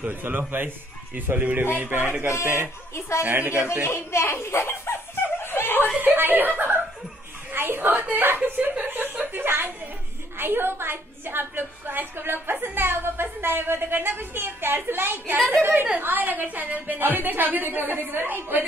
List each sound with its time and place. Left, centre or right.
0.0 s a woman's voice: right
3.8 s a child's voice: left
5.4 s snicker: left
5.9 s a woman's voice: right
8.6 s chuckle: right
10.4 s a woman's voice: right